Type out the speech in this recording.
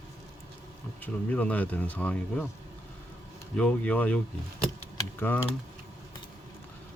억지로 밀어놔야 되는 상황이고요. 여기와 여기, 그러니까.